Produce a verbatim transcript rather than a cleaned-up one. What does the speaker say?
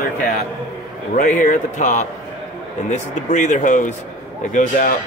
Cap right here at the top, and this is the breather hose that goes out.